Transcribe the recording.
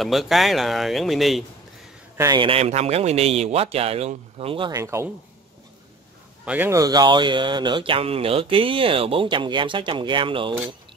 Bữa cái là rắn mini. Hai ngày nay mình thăm rắn mini nhiều quá trời luôn, không có hàng khủng. Mà rắn rồi rồi nửa trăm, nửa ký, 400 gram, 600 gram rồi.